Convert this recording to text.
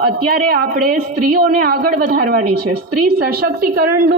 અત્યારે આપણે સ્ત્રીઓને આગળ વધારવાની છે. સ્ત્રી સશક્તિકરણનું.